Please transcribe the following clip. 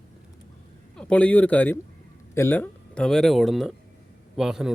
അപ്പോൾ ഈ ഒരു കാര്യം എല്ലാ ടവേര ഓടുന്ന വാഹന.